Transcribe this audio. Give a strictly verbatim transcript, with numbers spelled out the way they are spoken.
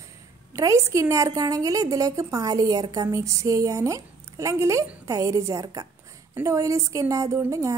Dry സ്കിന്നുകാർക്കാണെങ്കിൽ ഇതിലേക്ക് പാല് ചേർക്കാം മിക്സ് ചെയ്യാൻ, അല്ലെങ്കിൽ തൈര് ചേർക്കാം. എന്റെ ഓയിലി സ്കിന്നായതുകൊണ്ട് ഞാൻ